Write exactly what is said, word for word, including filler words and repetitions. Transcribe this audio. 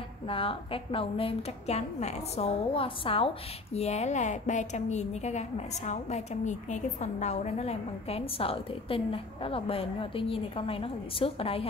Đó, các đầu nêm chắc chắn, mã số sáu, giá là ba trăm nghìn nha các anh, mã sáu ba trăm nghìn. Ngay cái phần đầu đây nó làm bằng cán sợi thủy tinh này, rất là bền, nhưng mà tuy nhiên thì con này nó hơi bị xước ở đây ha.